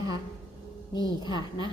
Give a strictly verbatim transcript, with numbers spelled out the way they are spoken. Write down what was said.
นะคะ นี่ค่ะนะ